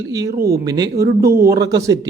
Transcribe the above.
ഈ റൂമിന് ഒരു ഡോറൊക്കെ സെറ്റ്.